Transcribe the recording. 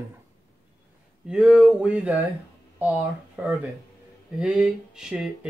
You, we, they are verbing. He, she,